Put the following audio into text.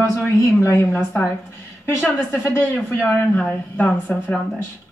Var så himla, himla starkt. Hur kändes det för dig att få göra den här dansen för Anders?